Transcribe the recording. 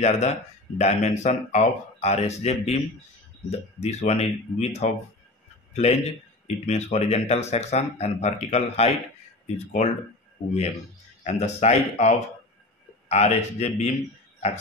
Are the dimension of RSJ beam. This one is width of flange, it means horizontal section, and vertical height is called web. And the size of RSJ beam